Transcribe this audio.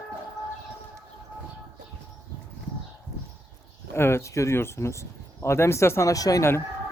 Evet, görüyorsunuz. Adem, istersen aşağı inelim.